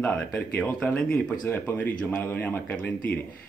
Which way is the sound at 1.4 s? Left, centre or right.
Left.